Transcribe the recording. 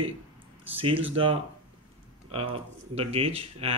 Seals the gauge.